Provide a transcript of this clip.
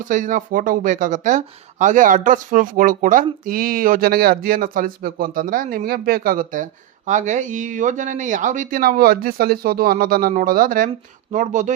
ಸೈಜಿನ photo ಬೇಕಾಗುತ್ತೆ. ಹಾಗೆ address ಪ್ರೂಫ್ಗಳು ಕೂಡ ಈ ಯೋಜನೆಗೆ ಅರ್ಜಿಯನ್ನು ಸಲ್ಲಿಸಬೇಕು ಅಂತಂದರೆ ನಿಮಗೆ ಬೇಕಾಗುತ್ತೆ. ಹಾಗೆ ಈ ಯೋಜನೆನ ಯಾವ ರೀತಿ ನಾವು ಅರ್ಜಿ ಸಲ್ಲಿಸೋದು ಅನ್ನೋದನ್ನು ನೋಡೋದಾದರೆ ನೋಡ್ಬೋದು.